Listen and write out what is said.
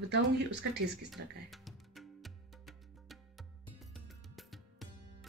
बताऊंगी उसका टेस्ट किस तरह का है।